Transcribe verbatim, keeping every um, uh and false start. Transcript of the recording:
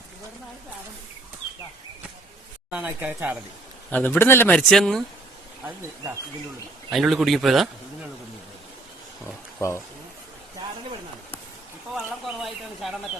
ഇവിടുന്നാണ് ചാടല്. അത് ഇവിടെ നിന്നല്ലേ മരിച്ചെന്ന്? അത് ഇതാ ഇതിന്റെ ഉള്ളിൽ. അതിനുള്ളിൽ കുടുങ്ങിപ്പോയതാ. ഇതിനുള്ളിൽ കുടുങ്ങിപ്പോയത്. ഓ, പാവം. ചാടല് ഇവിടുന്നാണ്. ഇപ്പൊ വെള്ളം കുറവായിട്ടാണ് ചാടാൻ പറ്റാത്തത്.